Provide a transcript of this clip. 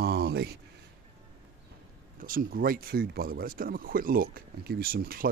Got some great food, by the way. Let's go and have a quick look and give you some